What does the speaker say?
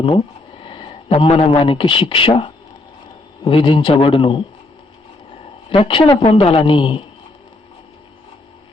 నమ్మని వానికి శిక్ష విధించబడును. రక్షణ పొందాలని.